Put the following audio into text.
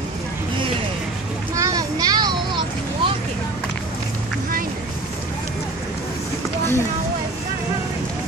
Mama, now Olaf is walking behind us. Walking all the way. We gotta hurry.